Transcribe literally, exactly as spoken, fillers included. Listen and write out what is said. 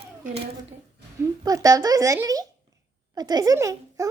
പത്താമത്തെ വയസ്സല്ലേ? പത്ത് വയസ്സല്ലേ?